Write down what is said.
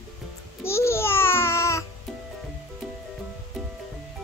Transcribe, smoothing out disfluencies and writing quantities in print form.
Iya.